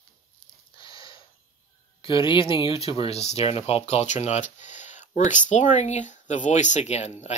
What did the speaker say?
Good evening, YouTubers. This is Darren the Pulp Culture Nut. We're exploring The Voice again. I